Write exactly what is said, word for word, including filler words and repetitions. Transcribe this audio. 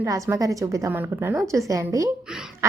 Rajma curry చూపిద్దాం అనుకుంటున్నాను, చూసేయండి.